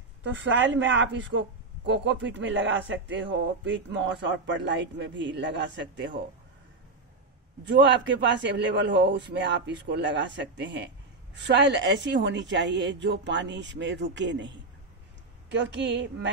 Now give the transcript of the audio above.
तो सॉइल में आप इसको कोकोपीट में लगा सकते हो, पीट मॉस और परलाइट में भी लगा सकते हो। जो आपके पास अवेलेबल हो उसमें आप इसको लगा सकते हैं। सॉइल ऐसी होनी चाहिए जो पानी इसमें रुके नहीं, क्योंकि मैं।